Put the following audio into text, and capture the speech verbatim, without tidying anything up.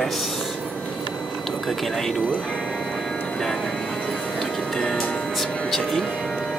Untuk ke K L I A dua dan untuk kita sebelum check in.